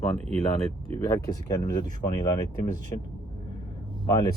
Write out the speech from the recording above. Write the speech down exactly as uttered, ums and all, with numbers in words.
İlan et, herkesi kendimize düşman ilan ettiğimiz için maalesef.